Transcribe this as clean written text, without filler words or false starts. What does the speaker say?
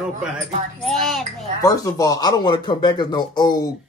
Nobody. First of all, I don't want to come back as no old